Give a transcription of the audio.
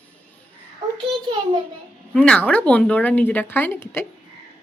ওকে খেয়ে নেবে। না, ওরা বন্ধু, ওরা নিজেরা খায় নাকি তাই।